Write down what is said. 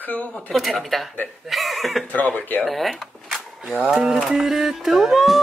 호텔입니다. 호텔입니다. 네. 들어가 볼게요. 네. 야. 뚜루뚜루뚜.